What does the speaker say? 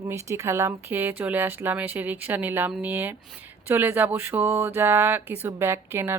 মিষ্টি খেলাম, খেয়ে চলে আসলাম। এসে রিক্সা নিলাম, নিয়ে চলে যাব সোজা কিছু ব্যাগ কেনার।